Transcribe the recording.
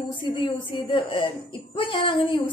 Use ചെയ്ത് use ചെയ്ത് ഇപ്പൊ ഞാൻ അങ്ങനെ യൂസ്.